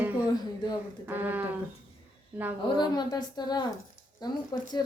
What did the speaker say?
ಇದು ಆಗ್ಬಿಡ್ತೈತೆ. ನಾವು ಅವ್ರ ಮಾತಾಡ್ಸ್ತಾರ, ನಮಗೆ ಪರಿಚಯ.